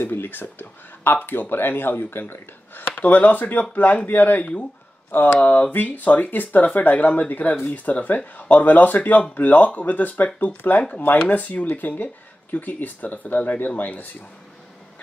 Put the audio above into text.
भी लिख सकते हो, आपके ऊपर, anyhow you can write. तो velocity of Planck दिया रहा है you, we, sorry इस तरफ है, डायग्राम में दिख रहा है वी इस तरफ है, और velocity of block with respect to plank minus u लिखेंगे क्योंकि इस तरफ है, right here minus u.